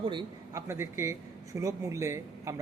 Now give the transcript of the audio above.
আপনাদেরকে সুলভ মূল্যে আমরা।